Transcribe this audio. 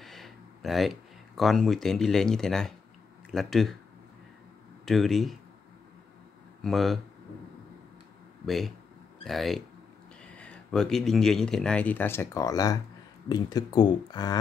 Đấy, còn mũi tên đi lên như thế này là trừ, trừ đi M B. Đấy. Với cái định nghĩa như thế này thì ta sẽ có là định thức cũ A.